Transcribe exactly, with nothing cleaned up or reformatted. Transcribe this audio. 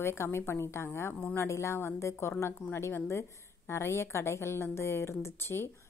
கம்மி பண்ணிட்டாங்க. முன்னாடிலாம் வந்து கொரோனாக்கு முன்னாடி வந்து நிறைய கடைகள் வந்து இருந்துச்சு.